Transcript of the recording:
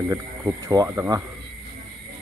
ងឹតគ្រប់ច្រកទាំងអស់។